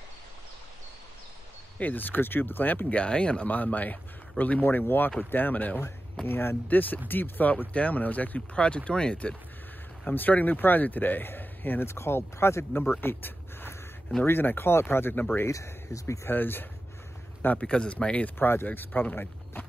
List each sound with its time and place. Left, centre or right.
1.8 s speech: left
10.0 s speech: left
13.0 s a sound: left
14.2 s speech: left
15.5 s speech: left
16.3 s speech: left
17.6 s speech: centre
18.4 s speech: left